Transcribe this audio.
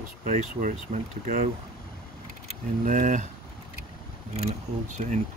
Space where it's meant to go in there, and then it holds it in.